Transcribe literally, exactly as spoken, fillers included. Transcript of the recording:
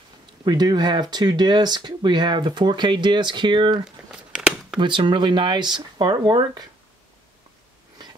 We do have two discs. We have the four K disc here with some really nice artwork.